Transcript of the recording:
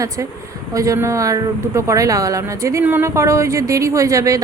আছে, ওই জন্য আর দুটো কড়াই লাগালাম না। যেদিন মনে করো ওই যে দেরি হয়ে যাবে।